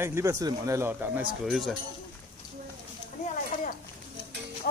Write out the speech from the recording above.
Lieber zu dem anderen Laden, der andere ist größer. อันนี้อะไรคะเนี่ย?